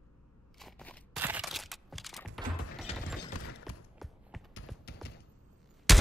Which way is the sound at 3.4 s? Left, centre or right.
Left.